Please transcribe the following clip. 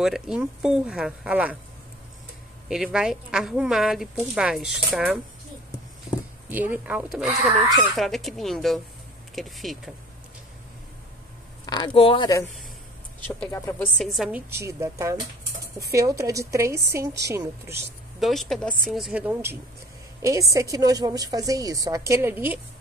E empurra, olha lá. Ele vai arrumar ali por baixo, tá? E ele automaticamente entra, olha que lindo que ele fica. Agora, deixa eu pegar pra vocês a medida, tá? O feltro é de 3 centímetros, dois pedacinhos redondinhos. Esse aqui nós vamos fazer isso, ó. Aquele ali.